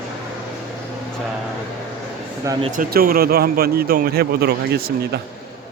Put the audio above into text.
자, 그 다음에 저쪽으로도 한번 이동을 해 보도록 하겠습니다.